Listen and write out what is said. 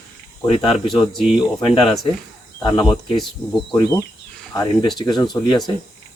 কৰি তাৰপিছত যি অফেণ্ডাৰ আছে তাৰ নামত কেছ বুক কৰিব আৰু ইনভেষ্টিগেশ্যন চলি আছে।